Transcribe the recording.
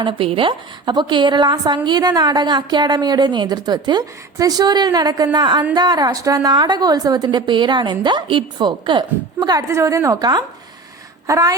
പേര്. അപ്പോൾ കേരള സംഗീത നാടക അക്കാദമിയുടെ നേതൃത്വത്തിൽ തൃശൂരിൽ നടക്കുന്ന അന്താരാഷ്ട്ര നാടകോത്സവത്തിന്റെ പേരാണെന്ത്? ഇറ്റ്ഫോക്ക്. നമുക്ക് അടുത്ത ചോദ്യം നോക്കാം.